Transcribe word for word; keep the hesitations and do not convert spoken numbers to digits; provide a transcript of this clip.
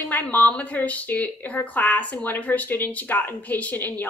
My mom with her stu- her class, and one of her students got impatient and yelled.